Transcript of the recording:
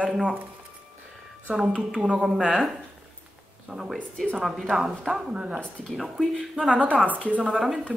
Sono un tutt'uno con me. Sono questi, sono a vita alta, con un elastichino qui, non hanno tasche, sono veramente